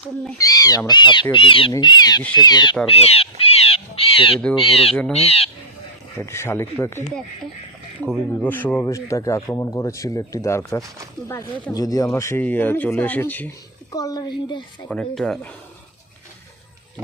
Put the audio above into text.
আমরা সাথে ওদিকে নেই, চিকিৎসা করে তারপর ছেড়ে দেবো প্রয়োজন হয়। এটি শালিক পাখি, খুবই বিভৎসভাবে তাকে আক্রমণ করেছিল একটি দাঁড়কাক। যদি আমরা সেই চলে এসেছি অনেকটা।